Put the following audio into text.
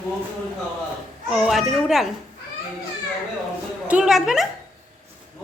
ও আজকে উড়াল। চুল বাঁধবে না?